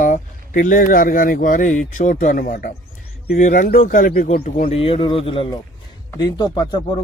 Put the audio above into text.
Tillage organic వారి చోటు అన్నమాట. ఇవి రెండు కలిపి కొట్టుకోండి 7 రోజులలో. దీంతో పచ్చ పురుగు.